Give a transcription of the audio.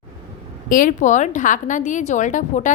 এরপর ঢাকনা দিয়ে জলটা ফোটা।